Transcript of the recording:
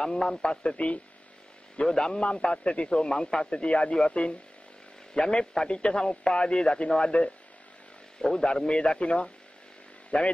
ධම්මං පස්සති යෝ ධම්මං පස්සති සෝ මං පස්සති ආදී වශයෙන් යමෙක් පටිච්ච සමුප්පාදයේ දකින්නවද ඔහු ධර්මයේ දකිනවා. යමෙක්.